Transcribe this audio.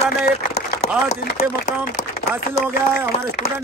ने एक आज इनके मकाम हासिल हो गया है हमारे स्टूडेंट।